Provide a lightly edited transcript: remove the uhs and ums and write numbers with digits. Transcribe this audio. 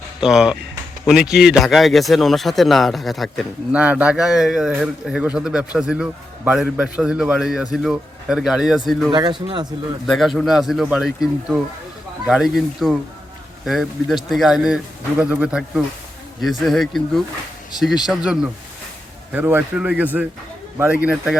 তো উনি কি ঢাকায় গেছেন ওনার সাথে, না ঢাকায় থাকতেন? না, ঢাকায় হেগোর সাথে ব্যবসা ছিল, বাড়ির ব্যবসা ছিল, বাড়ি আছিল, এর গাড়ি আছিল, দেখাশোনা আছিল, দেখাশোনা আছিল, বাড়ি কিনতো, গাড়ি কিনতো, এ বিদেশ থেকে আইলে যোগাযোগে থাকতো। গেছে হে কিন্তু চিকিৎসার জন্য, হের ওয়াইফে লই গেছে, বাড়ি কিনার টাকা।